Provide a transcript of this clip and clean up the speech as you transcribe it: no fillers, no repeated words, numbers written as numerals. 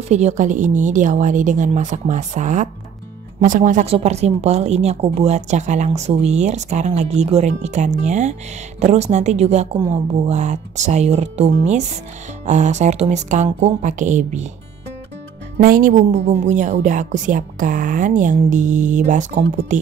Video kali ini diawali dengan masak-masak. Masak-masak super simple. Ini aku buat cakalang suwir. Sekarang lagi goreng ikannya. Terus nanti juga aku mau buat sayur tumis kangkung pakai ebi. Nah, ini bumbu-bumbunya udah aku siapkan. Yang di baskom putih.